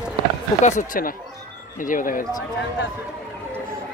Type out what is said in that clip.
Focus হচ্ছে না, এই যে দেখা যাচ্ছে।